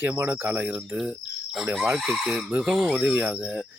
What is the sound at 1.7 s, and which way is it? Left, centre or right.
Speech, centre.